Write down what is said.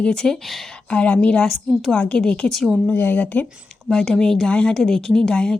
লেগেছে। আর আমি রাস কিন্তু আগে দেখেছি অন্য জায়গাতে, বাট আমি এই গাইহাটে দেখিনি। গাইহাট।